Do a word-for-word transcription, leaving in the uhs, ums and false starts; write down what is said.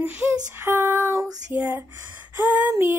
His house, yeah. Me.